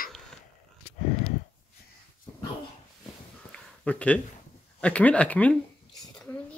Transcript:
Ok. أكمل أكمل.